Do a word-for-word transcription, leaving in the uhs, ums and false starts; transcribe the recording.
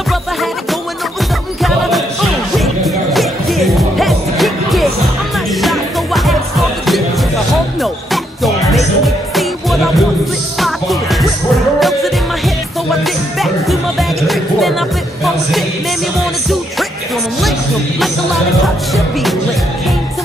Brother had it going on with something kinda oh, wicked, wicked, had to kick it. I'm not shy, so I asked for the digits. I hope no, that don't make me see what I want. Slip by to it quick. Felt it in my hips, so I dip back to my bag of tricks. Then I flip for a tip, made me wanna do tricks on them, lick 'em like a lollipop should be licked. Came to